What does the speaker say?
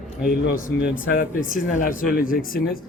Hayırlı olsun diyelim. Serhat Bey, siz neler söyleyeceksiniz?